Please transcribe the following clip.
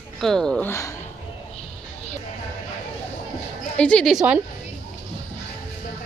Oh. Is it this one?